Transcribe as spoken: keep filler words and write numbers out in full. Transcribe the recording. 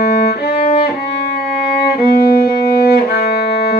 (no speech)